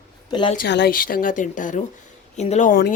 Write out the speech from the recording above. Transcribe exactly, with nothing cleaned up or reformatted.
పిల్లలు చాలా ఇష్టంగా తింటారు. ఇందులో ఆనియన్.